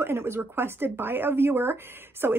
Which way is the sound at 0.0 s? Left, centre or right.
Right.